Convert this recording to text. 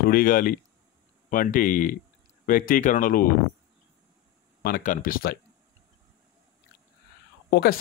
సుడిగాలి వంటి వ్యక్తీకరణలు మనకు కనిపిస్తాయి. ఒక